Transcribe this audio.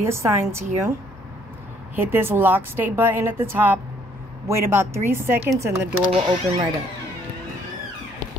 Assigned to you. Hit this LockState button at the top. Wait about 3 seconds and the door will open right up.